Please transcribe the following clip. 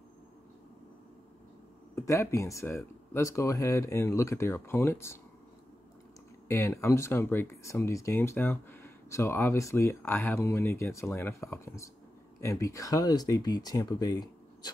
With that being said, let's go ahead and look at their opponents. And I'm just going to break some of these games down. So obviously, I have them winning against Atlanta Falcons. And because they beat Tampa Bay